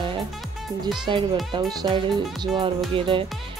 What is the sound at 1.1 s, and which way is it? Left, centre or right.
Speech, centre.